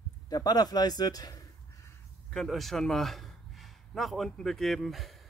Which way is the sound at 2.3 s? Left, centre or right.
Centre.